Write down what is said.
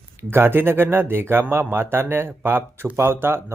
ગાંધીનગરના દહેગામમાં માતાને પાપ છુપાવતા.